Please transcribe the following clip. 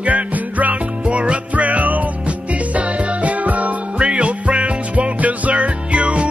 Getting drunk for a thrill. Decide on your own. Real friends won't desert you.